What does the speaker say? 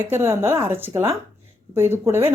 அரைக்கிறதா இருந்தாலும் அரைச்சிக்கலாம். இப்போ இது கூடவே